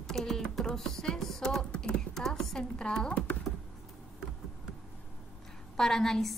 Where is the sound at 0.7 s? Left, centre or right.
Centre.